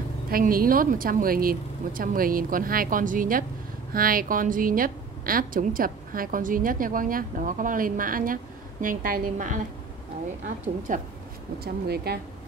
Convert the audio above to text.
Thanh lý lốt 110.000, 110.000, còn hai con duy nhất, hai con duy nhất át chống chập, hai con duy nhất nha các bác nhá. Đó, các bác lên mã nhá, nhanh tay lên mã này. Đấy, át chống chập 110k.